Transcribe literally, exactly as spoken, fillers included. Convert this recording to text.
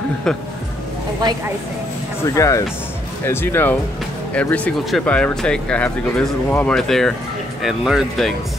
I like icing. So guys, as you know, every single trip I ever take, I have to go visit Walmart there and learn things.